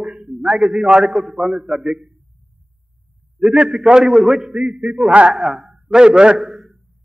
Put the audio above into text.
And magazine articles upon the subject, the difficulty with which these people labor.